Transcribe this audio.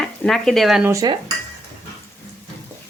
નાખી દેવાનું છે.